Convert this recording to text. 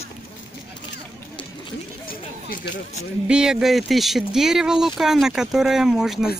Бегает, ищет дерево Лука, на которое можно.